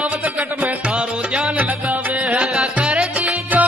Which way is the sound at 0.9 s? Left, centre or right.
Right.